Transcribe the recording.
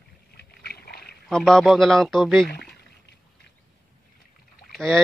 Mababaw na lang ang tubig. Kaya